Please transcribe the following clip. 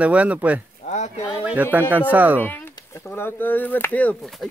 Bueno, pues. Ya están cansados. Esto está divertido, pues.